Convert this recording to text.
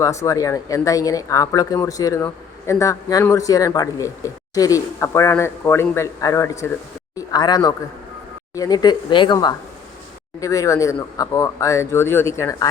വാസു പറയാണ്, എന്താ ഇങ്ങനെ ആപ്പിളൊക്കെ മുറിച്ചു തരുന്നു? എന്താ ഞാൻ മുറിച്ചു തരാൻ പാടില്ലേ? ശരി. അപ്പോഴാണ് കോളിംഗ് ബെൽ ആരോ അടിച്ചത്. ആരാ നോക്ക്, എന്നിട്ട് വേഗം വാ. രണ്ടുപേര് വന്നിരുന്നു. അപ്പോൾ ജ്യോതി ചോദിക്കുകയാണ്,